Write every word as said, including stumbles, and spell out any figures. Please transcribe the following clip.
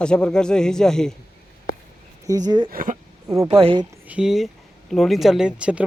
अशा प्रकारचं हे जे आहे, ही जी रोपं आहेत, ही लोडिंग चालली आहेत. क्षेत्र.